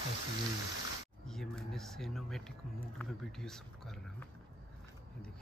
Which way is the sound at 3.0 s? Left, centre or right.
Centre.